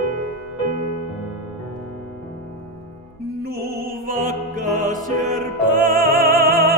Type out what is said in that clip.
Nú vagga sér.